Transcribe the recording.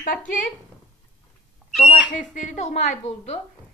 Bakayım. Domatesleri de Umay buldu.